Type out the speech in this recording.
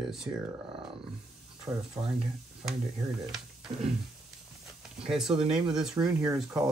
Is here. Try to find it. Here it is. Okay, so the name of this rune here is called